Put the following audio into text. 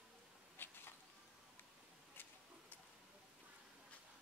(no speech)